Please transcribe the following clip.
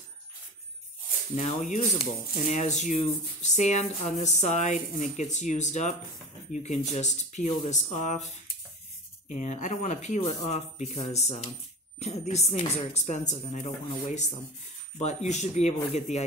Now usable. And as you sand on this side and it gets used up, you can just peel this off. And I don't want to peel it off because these things are expensive and I don't want to waste them. But you should be able to get the